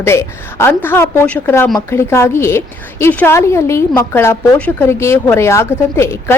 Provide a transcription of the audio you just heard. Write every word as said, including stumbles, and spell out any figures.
ಅಂತಹ ಪೋಷಕರ ಮಕ್ಕಳಿಗಾಗಿಯೇ ಈ ಶಾಲೆಯಲ್ಲಿ ಮಕ್ಕಳ ಪೋಷಕರಿಗೆ ಹೊರೆಯಾಗದಂತೆ.